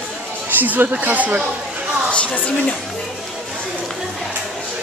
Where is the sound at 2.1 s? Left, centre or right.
Left.